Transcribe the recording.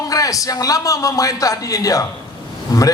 Kongres yang lama memerintah di India. Mereka